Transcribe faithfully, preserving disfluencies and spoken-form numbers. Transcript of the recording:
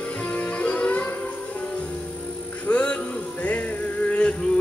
Couldn't bear it.